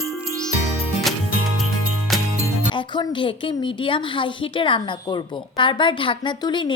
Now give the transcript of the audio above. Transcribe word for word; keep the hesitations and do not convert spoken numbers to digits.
এখন ঢেকে medium high হিটে রান্না করব। বারবার ঢাকনা তুলে।